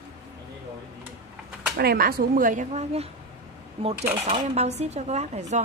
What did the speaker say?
Con này mã số 10 nha các bác nhé. 1,6 triệu em bao ship cho các bác này. Do.